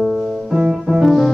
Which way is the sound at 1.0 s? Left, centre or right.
Centre.